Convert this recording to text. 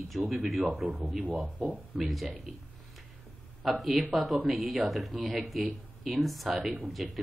जो भी video upload होगी वो आपको मिल जाएगी। अब एक बात तो आपने ये याद रखनी है कि इन सारे ऑब्जेक्टिव।